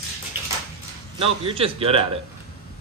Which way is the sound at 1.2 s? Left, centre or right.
Centre.